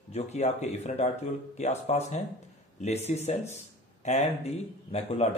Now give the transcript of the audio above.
जो कि आपके इफरेंट आर्ट्रियोल के आसपास हैं, lacis cells and the macula.